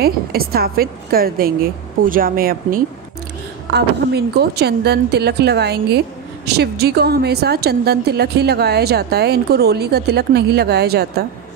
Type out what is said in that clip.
स्थापित कर देंगे पूजा में अपनी। अब हम इनको चंदन तिलक लगाएंगे। शिव जी को हमेशा चंदन तिलक ही लगाया जाता है, इनको रोली का तिलक नहीं लगाया जाता।